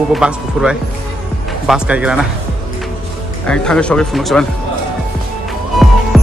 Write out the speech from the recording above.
Bo bus kuphur bai. Bus kaigrana. Ang thangwi sogwi phunuk siban.